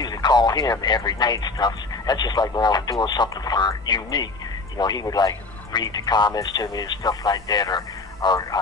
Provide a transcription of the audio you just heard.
Used to call him every night and stuff. That's just like when I was doing something for Unique. You know, he would like read the comments to me and stuff like that, or